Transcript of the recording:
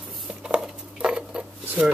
So